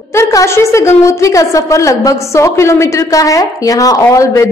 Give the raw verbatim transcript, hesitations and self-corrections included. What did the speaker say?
उत्तरकाशी से गंगोत्री का सफर लगभग सौ किलोमीटर का है। यहाँ ऑल।